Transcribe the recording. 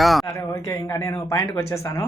సరే ఓకే, ఇంకా నేను పాయింట్కి వచ్చేస్తాను.